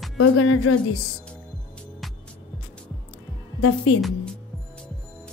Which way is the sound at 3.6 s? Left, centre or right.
Left.